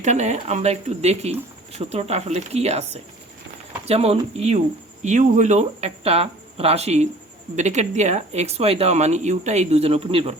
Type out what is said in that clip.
এখানে আমরা একটু দেখি সূত্রটা আসলে কি আছে। যেমন ইউ হইল একটা রাশি, ব্রেকেট দিয়া এক্স ওয়াই দেওয়া মানে ইউটা এই দুজনের উপর নির্ভর।